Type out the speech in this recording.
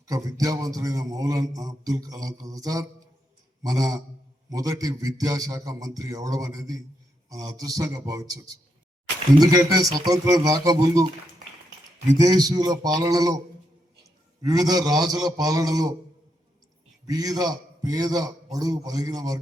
ఒక విద్యావంతుడైన మౌలానా అబుల్ కలాం ఆజాద్ మన మొదటి విద్యాశాఖ మంత్రి అవడం అనేది మన అదృష్టంగా భావించవచ్చు. ఎందుకంటే స్వతంత్రం రాకముందు విదేశీయుల పాలనలో, వివిధ రాజుల పాలనలో బీద పేద బడుగు బలహీన వర్గ.